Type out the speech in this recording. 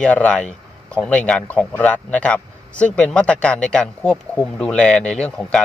ยาลัยของหน่วยงานของรัฐนะครับ ซึ่งเป็นมาตรการในการควบคุมดูแลในเรื่องของการ